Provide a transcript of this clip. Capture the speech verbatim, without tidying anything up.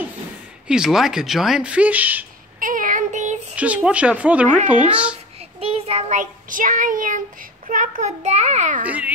He's like a giant fish. And these Just watch out for the ripples. These are like giant crocodiles.